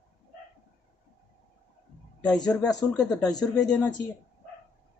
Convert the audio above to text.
250 रुपया शुल्क है तो 250 रुपये देना चाहिए।